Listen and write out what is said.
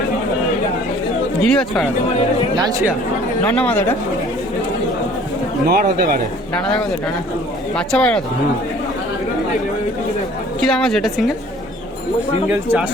গিরিবাজ পায়রা তো, লাল শিরা, নর না মাদাটা? নর হতে পারে। ডানা দেখো তো, ডানা। বাচ্চা পায়রা তো? কী দাম আছে এটা সিঙ্গেল? সিঙ্গেল 400।